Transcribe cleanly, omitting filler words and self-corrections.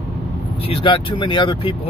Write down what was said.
She's got too many other people.